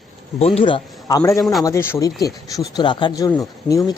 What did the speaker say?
বন্ধুরা, আমরা যেমন আমাদের শরীরকে সুস্থ রাখার জন্য নিয়মিত।